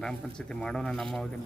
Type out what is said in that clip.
ಗ್ರಾಮ ಪಂಚಾಯತಿ ಮಾಡೋಣ ನಮ್ಮ ಅವಧಿ.